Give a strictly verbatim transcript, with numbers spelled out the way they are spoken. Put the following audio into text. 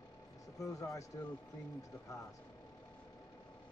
I suppose I still cling to the past.